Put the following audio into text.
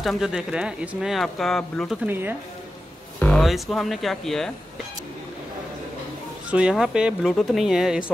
System जो देख रहे हैं इसमें आपका ब्लूटूथ नहीं है और इसको हमने क्या किया है, सो यहाँ पे ब्लूटूथ नहीं है इस।